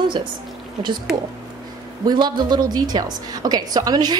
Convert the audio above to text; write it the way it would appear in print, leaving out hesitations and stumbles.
Closes, which is cool. We love the little details. Okay, so I'm gonna try